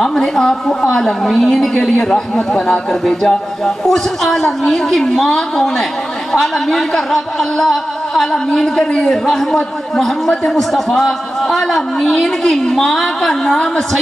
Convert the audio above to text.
हमने आपको आलमीन के लिए रहमत बनाकर भेजा। उस आलमीन की माँ कौन है? आलमीन का रब अल्लाह, आलमीन के लिए रहमत मोहम्मद मुस्तफ़ा। आलमीन की माँ का नाम।